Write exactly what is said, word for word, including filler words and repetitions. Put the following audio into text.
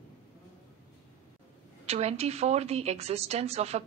twenty-four The existence of a